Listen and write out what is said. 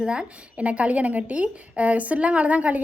தான் என்னை கல்யாணம் கட்டி ஸ்ரீலங்காவில் தான் கல்யாணம்.